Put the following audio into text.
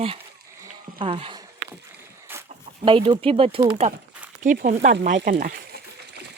ไปดูพี่บทูกับพี่ผมตัดไม้กันนะ